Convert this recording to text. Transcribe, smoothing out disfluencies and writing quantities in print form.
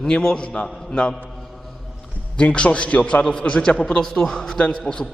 Nie można na większości obszarów życia po prostu w ten sposób.